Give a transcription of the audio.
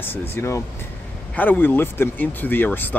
You know, how do we lift them into the aristocracy?